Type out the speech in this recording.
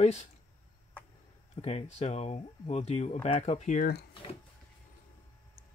Okay, so we'll do a backup here.